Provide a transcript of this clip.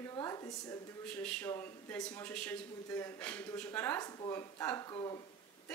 Хвилюватися дуже, що десь може щось бути не дуже гаразд, бо так.